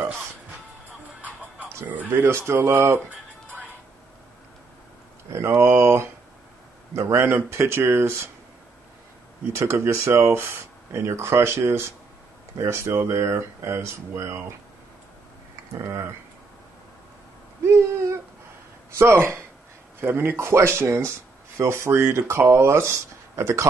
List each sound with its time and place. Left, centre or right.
1.9 s speech: right
5.3 s speech: right
9.6 s speech: right
15.8 s speech: right
17.6 s a sound: right
18.9 s speech: right